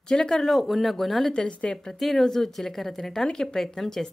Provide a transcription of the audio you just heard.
జీలకర్రలో ఉన్న గుణాలు తెలిస్తే ప్రతిరోజు జీలకర్ర తినడానికి ప్రయత్నం చేస్తారు.